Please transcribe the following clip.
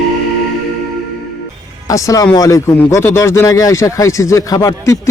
আসসালামু আলাইকুম। গত 10 দিন আগে আইসা খাইছি যে খাবার তৃপ্তি।